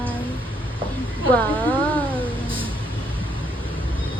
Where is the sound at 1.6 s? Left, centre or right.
Centre.